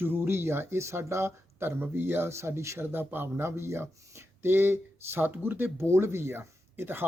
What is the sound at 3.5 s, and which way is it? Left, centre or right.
Speech, right.